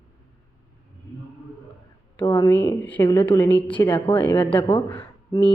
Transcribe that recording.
তো আমি সেগুলো তুলে নিচ্ছি। দেখো এবার দেখো।